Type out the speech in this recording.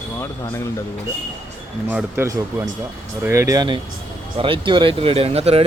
ഒരുപാട് സാധനങ്ങളുണ്ട്. അതുപോലെ നമ്മൾ അടുത്തൊരു ഷോപ്പ് കാണിക്കാം. റേഡിയാന് വെറൈറ്റി വെറൈറ്റി റേഡിയാൻ. അങ്ങനത്തെ റേഡിയോ.